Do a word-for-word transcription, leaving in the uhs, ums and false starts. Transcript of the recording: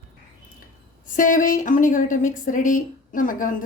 சேவை அம்மணி கொழுக்கட்டை mix ready. நமக்கு வந்து.